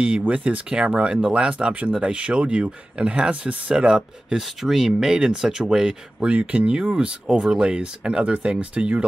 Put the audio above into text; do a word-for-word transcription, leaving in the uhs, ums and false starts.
With his camera in the last option that I showed you, and has his setup, his stream made in such a way where you can use overlays and other things to utilize.